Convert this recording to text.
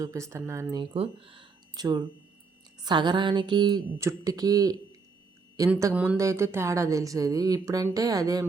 చూపిస్తున్నాను నీకు చూడు. సగరానికి జుట్టుకి ఇంతకు ముందు అయితే తేడా తెలిసేది, ఇప్పుడంటే అదేం.